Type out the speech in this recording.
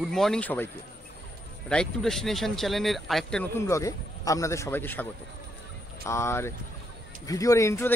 Good morning সবাইকে। Right two destination চ্যানেলের আরেকটা নতুন ব্লগে আপনাদের সবাইকে স্বাগত। আর ভিডিওর ইন্ট্রো।